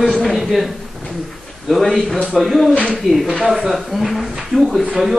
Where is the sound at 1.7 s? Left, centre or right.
Centre.